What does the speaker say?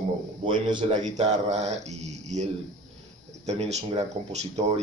Bohemios de la Guitarra y él también es un gran compositor.